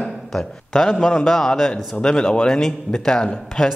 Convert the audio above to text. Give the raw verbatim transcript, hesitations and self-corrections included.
طيب، تعال نتمرن بقى على الاستخدام الأولاني بتاع ال past.